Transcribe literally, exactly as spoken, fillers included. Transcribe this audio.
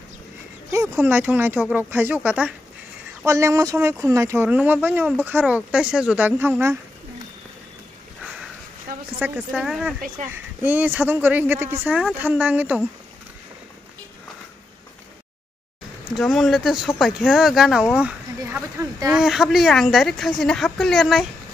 E khum naithok naithok rok phaijuk kata. Olengma somoi khum naithok nungma baino bwkha rok taisa juda wng thangna. Kisa kisa. E sadung kwrwi hingke kisa thanda wngwi tongo. Jomon le te sokpaikha gana o. E habli ang direct thangsini hapkliya nai.